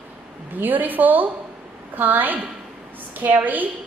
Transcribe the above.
Beautiful, kind, scary,